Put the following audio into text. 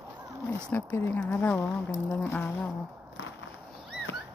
May snow pero yung araw, oh. Ganda ng araw, oh.